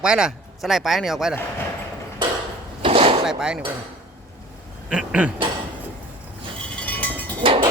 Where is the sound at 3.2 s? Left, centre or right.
Centre.